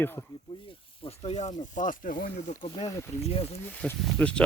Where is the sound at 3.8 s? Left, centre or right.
Left.